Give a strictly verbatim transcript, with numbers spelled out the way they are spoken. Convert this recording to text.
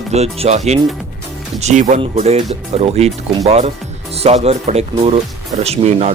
ಜಾಹಿನ್, Jeevan Huded, Rohit Kumbar, Sagar ಪಡೆಕ್ನೂರ್, Rashmi.